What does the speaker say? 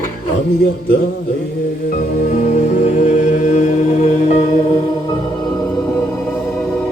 Пам'ятає.